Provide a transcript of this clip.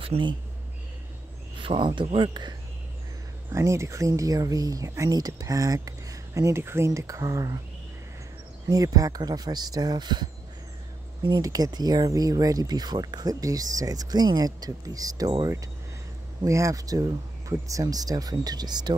Me for all the work. I need to clean the RV. I need to pack. I need to clean the car. I need to pack all of our stuff. We need to get the RV ready besides cleaning it to be stored. We have to put some stuff into the store.